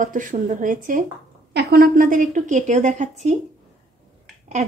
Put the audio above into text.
কত সুন্দর হয়েছে। এখন আপনাদের একটু কেটেও দেখাচ্ছি।